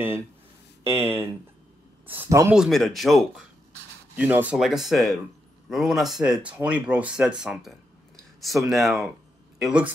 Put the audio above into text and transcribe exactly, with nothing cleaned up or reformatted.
And Stumbles made a joke, you know. So like I said, remember when I said Tony Bro said something? So now it looks